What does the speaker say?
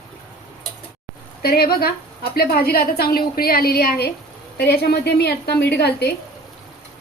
तर हे बघा, आपल्या भाजीला आता चांगली उकळी आलेली आहे. तर याच्यामध्ये मी आता मीठ घालते.